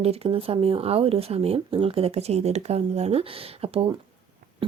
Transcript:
ഇരിക്കുന്ന സമയം, ആ ഒരു സമയം നിങ്ങൾക്കിതൊക്കെ ചെയ്തെടുക്കാവുന്നതാണ്. അപ്പോൾ.